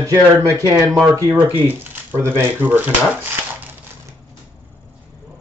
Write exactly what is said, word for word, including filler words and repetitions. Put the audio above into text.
Jared McCann, marquee rookie for the Vancouver Canucks.